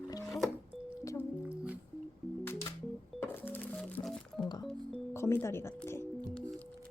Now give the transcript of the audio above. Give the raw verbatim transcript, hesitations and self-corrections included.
그리고 짠. 뭔가 거미다리 같아.